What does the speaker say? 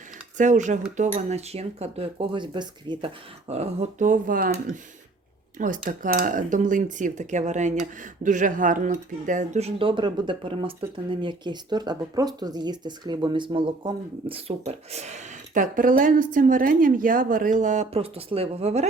Це вже готова начинка до якогось бисквіта. Готова ось така до млинців таке варення дуже гарно піде. Дуже добре буде перемастити ним якийсь торт або просто з'їсти з хлібом і з молоком. Супер. Так, паралельно з цим варенням я варила просто сливове варення.